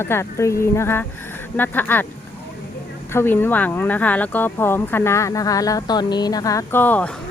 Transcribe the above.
อากาศตรีนะคะณัฐอัต ถวิลหวังนะคะ แล้วก็พร้อมคณะนะคะ แล้วตอนนี้นะคะก็